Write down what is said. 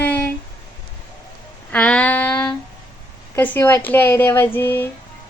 आ, कशी वाटली आयडिया माझी?